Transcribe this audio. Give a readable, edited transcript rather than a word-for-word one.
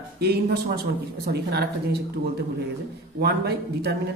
A inverse সমান সমান কি? সরি, এখানে আরেকটা জিনিস একটু বলতে ভুল হয়ে গেছে, one by determinant.